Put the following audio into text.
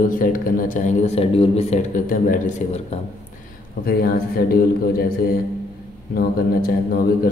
Set करना चाहेंगे तो शेड्यूल भी सेट करते हैं बैटरी सेवर का। और फिर यहाँ से शेड्यूल को जैसे नो करना चाहें तो नो भी कर।